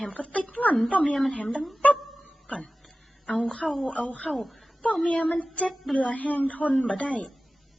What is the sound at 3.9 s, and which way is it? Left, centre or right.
Speech, left.